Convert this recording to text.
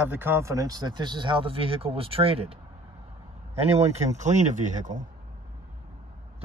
Have the confidence that this is how the vehicle was traded. Anyone can clean a vehicle.